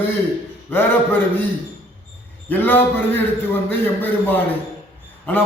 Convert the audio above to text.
வேற பிறவி, எல்லா பிறவியும் எடுத்து வந்த எம்பெருமானே. ஆனா.